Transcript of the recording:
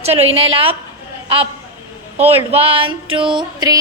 चलो, inhale up, up, hold, 1, 2, 3.